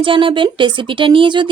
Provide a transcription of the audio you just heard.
জানাবেন। রেসিপিটা নিয়ে যদি